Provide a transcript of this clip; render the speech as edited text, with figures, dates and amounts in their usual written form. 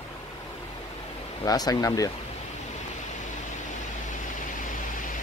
Lá xanh Nam Điền.